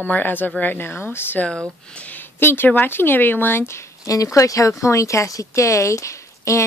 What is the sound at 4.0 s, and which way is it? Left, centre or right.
Speech, left.